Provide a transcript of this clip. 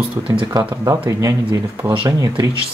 Отсутствует индикатор даты и дня недели в положении 3 часа.